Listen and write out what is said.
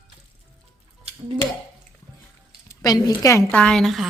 เป็นพริกแกงใต้นะคะ